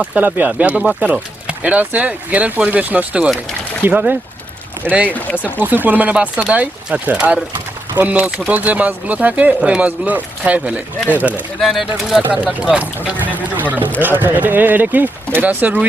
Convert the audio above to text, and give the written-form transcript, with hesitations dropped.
Tilapia বেয়াদব মাছ কেন? এটা হচ্ছে ঘেরের পরিবেশ নষ্ট করে। কিভাবে? এটা হচ্ছে প্রচুর পরিমাণে বাচ্চা দেয়। আচ্ছা। আর অন্য ছোট যে মাছগুলো থাকে ওই মাছগুলো খায় ফেলে। খেয়ে ফেলে। এটা রুই আর কাতলা ক্রস, ওটা নিয়ে ভিডিও করেন। আচ্ছা, এটা কি? এটা হচ্ছে রুই।